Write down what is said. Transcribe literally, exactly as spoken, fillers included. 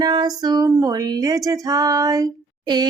શું મૂલ્ય જ થાય? એ.